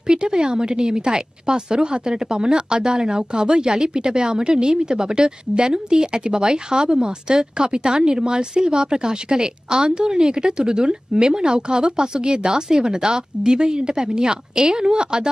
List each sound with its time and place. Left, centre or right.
0.0 s a woman's voice: right